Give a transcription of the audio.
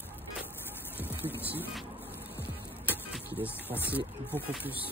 Plus petit et qui laisse passer beaucoup plus.